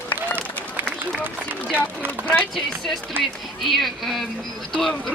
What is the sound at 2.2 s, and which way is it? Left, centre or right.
Speech, centre.